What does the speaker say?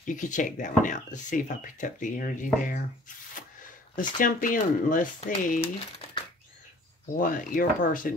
You can check that one out to see if I picked up the energy there. Let's jump in. Let's see what your person